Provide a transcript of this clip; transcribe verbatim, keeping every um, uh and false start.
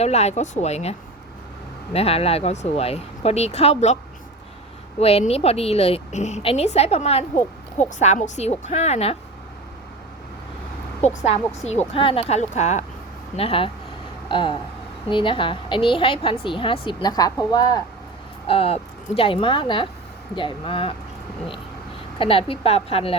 แล้วลายก็สวยไง นะคะลายก็สวย พอดีเข้าบล็อก แหวนนี้พอดีเลย อันนี้ไซส์ประมาณหกหกสามหกสี่หกห้านะ หกสามหกสี่หกห้านะคะ ลูกค้า นะคะ เอ่อนี่นะคะ อันนี้ให้พันสี่ห้าสิบนะคะ เพราะว่า เอ่อใหญ่มากนะ ใหญ่มากนี่ ขนาดพี่ปาพันแล้ว